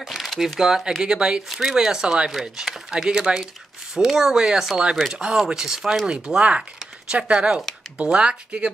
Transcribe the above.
We've got a Gigabyte 3-way SLI bridge, a Gigabyte 4-way SLI bridge, oh, which is finally black. Check that out. Black Gigabyte.